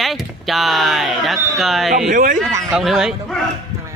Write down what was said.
Trời đất ơi. Không hiểu ý. Không hiểu ý.